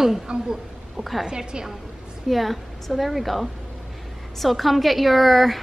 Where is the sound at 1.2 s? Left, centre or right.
Right.